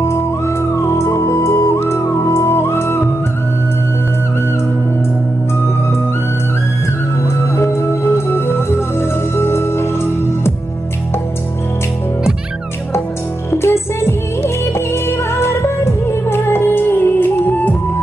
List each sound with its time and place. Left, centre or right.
0.8 s music: left
7.5 s music: left
13.5 s music: left